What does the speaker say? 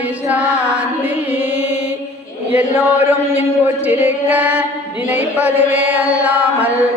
சாந்தி. எல்லோரும் இன்புற்றிருக்க நினைப்பதுவே அல்லாமல்.